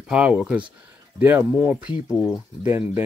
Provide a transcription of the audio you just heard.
Power, because there are more people than